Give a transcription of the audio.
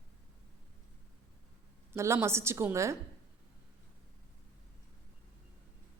நல்லா மசிச்சுக்கோங்க.